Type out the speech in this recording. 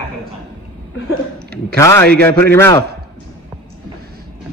Half at a time. Kai, you gotta put it in your mouth.